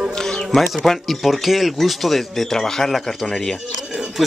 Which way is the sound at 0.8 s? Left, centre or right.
Centre.